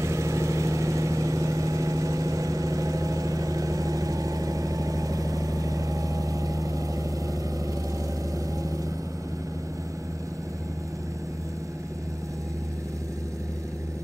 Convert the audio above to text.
(no speech)